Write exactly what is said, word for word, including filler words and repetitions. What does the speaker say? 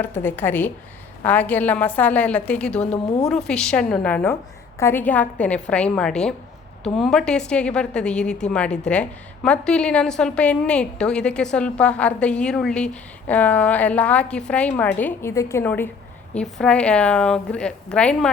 ಬರ್ತದೆ ಕರಿ. ಹಾಗೆಲ್ಲ ಮಸಾಲೆ ಎಲ್ಲ ತೆಗೆದು ಒಂದು ಮೂರು ಫಿಶನ್ನು ನಾನು ಕರಿಗೆ ಹಾಕ್ತೇನೆ ಫ್ರೈ ಮಾಡಿ. ತುಂಬ ಟೇಸ್ಟಿಯಾಗಿ ಬರ್ತದೆ ಈ ರೀತಿ ಮಾಡಿದರೆ. ಮತ್ತು ಇಲ್ಲಿ ನಾನು ಸ್ವಲ್ಪ ಎಣ್ಣೆ ಇಟ್ಟು ಇದಕ್ಕೆ ಸ್ವಲ್ಪ ಅರ್ಧ ಈರುಳ್ಳಿ ಎಲ್ಲ ಹಾಕಿ ಫ್ರೈ ಮಾಡಿ, ಇದಕ್ಕೆ ನೋಡಿ ಈ ಫ್ರೈ ಗ್ರೈಂಡ್.